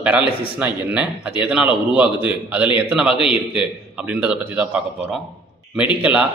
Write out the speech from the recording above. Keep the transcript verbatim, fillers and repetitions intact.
பெராலிசிஸ்னால் என்ன, அது எதனால் உருவாகுது, அதில் எத்தனை வகை இருக்குது அப்படின்றத பற்றி தான் பார்க்க போகிறோம். மெடிக்கலாக.